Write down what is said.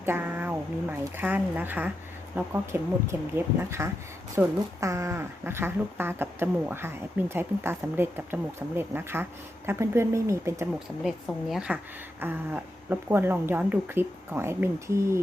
กาวมีไหมคั่นนะคะ แล้วก็เข็มหมุดเข็มเย็บนะคะ ส่วนลูกตานะคะ ลูกตากับจมูกค่ะแอดมินใช้เป็นตาสำเร็จกับจมูกสำเร็จนะคะ ถ้าเพื่อนๆไม่มีเป็นจมูกสำเร็จทรงนี้ค่ะ รบกวนลองย้อนดูคลิปของแอดมินที่